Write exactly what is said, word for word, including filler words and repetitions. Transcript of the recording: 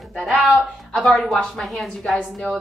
Put that out. I've already washed my hands. You guys know.